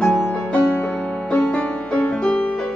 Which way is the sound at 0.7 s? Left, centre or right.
Left.